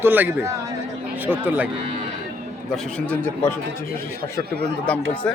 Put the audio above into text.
70 লাগবে, 70 লাগবে। দর্শক শুনছেন যে 65, 66, 67 পর্যন্ত দাম বলছে।